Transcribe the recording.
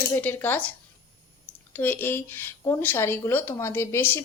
ভেলভেটের কাজ। তো এই কোন শাড়িগুলো তোমাদের বেশি